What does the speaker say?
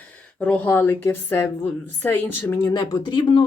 Рогалики, все інше мені не потрібно.